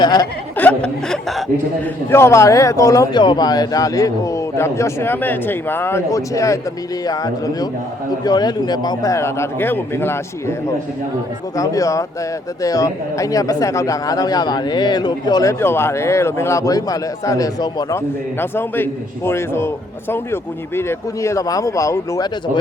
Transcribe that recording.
ဒီချိန်နဲ့ရုပ်ရှင် ပျော်ပါတယ်အကုန်လုံးပျော်ပါတယ်ဒါလေးဟိုဒါပျော်ရွှင်ရမယ့်အချိန်မှာကိုချစ်ရတဲ့သမီးလေးကဒီလိုမျိုးသူပျော်တဲ့လူနဲ့ပေါင်းဖက်ရတာဒါတကယ်ကိုမင်္ဂလာရှိတယ်ဟုတ်ကိုကောင်းပြောတဲတဲရောအဲ့ညပိုက်ဆံကောက်တာ9000ရပါတယ်လို့ပျော်လဲပျော်ပါတယ်လို့မင်္ဂလာပွဲမှာလည်းအစလည်းဆုံးပေါ့နော်နောက်ဆုံးပိတ်ကိုရီဆိုအဆုံးထိကိုကူညီပေးတယ်ကူညီရတော့ဘာမှမဟုတ်ပါဘူးလိုအပ်တဲ့စပွဲ။